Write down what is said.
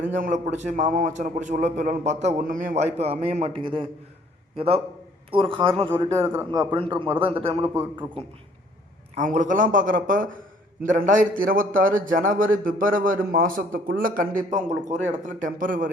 தெரிஞ்சவங்களை பிடிச்சி மாமா மச்சானை பிடிச்சி உள்ளே போயிடலான்னு பார்த்தா ஒன்றுமே வாய்ப்பு அமைய மாட்டேங்குது. ஏதாவது ஒரு காரணம் சொல்லிகிட்டே இருக்கிறாங்க அப்படின்ற மாதிரி தான் இந்த டைமில் போயிட்டுருக்கும். அவங்களுக்கெல்லாம் பார்க்குறப்ப இந்த 2026 ஜனவரி பிப்ரவரி மாதத்துக்குள்ளே கண்டிப்பாக உங்களுக்கு ஒரு இடத்துல டெம்பரவரி.